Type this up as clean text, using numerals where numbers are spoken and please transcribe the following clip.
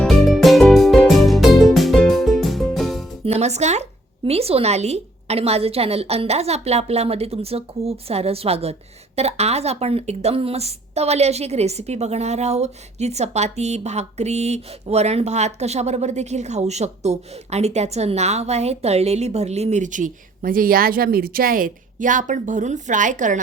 नमस्कार, मी सोनाली आणि माझं चॅनल अंदाज आपला आपलामध्ये तुमचं खूप सारं स्वागत. तर आज आपण एकदम मस्तवाली अशी एक रेसिपी बघणार आहोत, जी चपाती, भाकरी, वरण भात कशाबरोबर देखील खाऊ शकतो आणि त्याचं नाव आहे तळलेली भरली मिरची. म्हणजे या ज्या मिरच्या आहेत या आपण भरून फ्राय करणार.